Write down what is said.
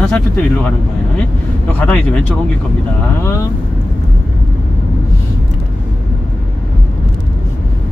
화살표 때문에 일로 가는 거예요. 요 가다가 이제 왼쪽으로 옮길 겁니다.